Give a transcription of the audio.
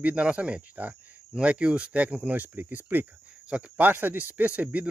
Na nossa mente, tá? Não é que os técnicos não explicam, explica. Só que passa despercebido.